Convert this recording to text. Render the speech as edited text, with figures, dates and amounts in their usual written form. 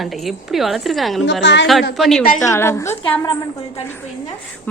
எப்படி வளர்த்துருக்காங்கன்னு பாருங்க. கட் பண்ணி விட்டா அழகா. கேமராமேன் கொஞ்சம் தள்ளி போயிருங்க.